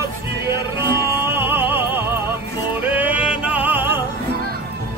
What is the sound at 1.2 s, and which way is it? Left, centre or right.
Music, centre.